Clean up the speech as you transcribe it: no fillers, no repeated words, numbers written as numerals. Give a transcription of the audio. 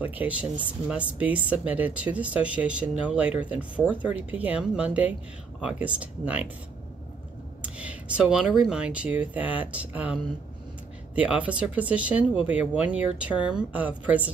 Applications must be submitted to the association no later than 4:30 p.m. Monday, August 9th. So I want to remind you that the officer position will be a one-year term of President.